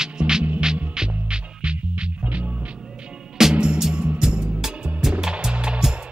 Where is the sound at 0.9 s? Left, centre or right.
Centre.